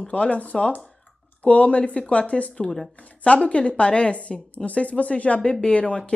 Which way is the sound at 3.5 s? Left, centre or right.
Left.